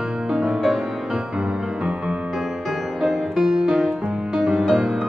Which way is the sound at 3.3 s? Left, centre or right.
Centre.